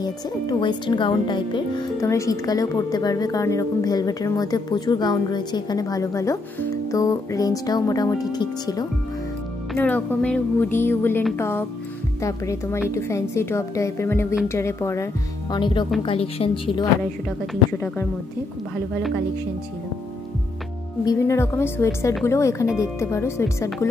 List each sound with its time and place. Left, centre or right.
0.0 s speech: centre
21.0 s speech: centre